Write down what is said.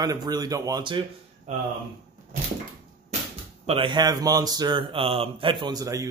Kind of really don't want to. But I have Monster headphones that I use.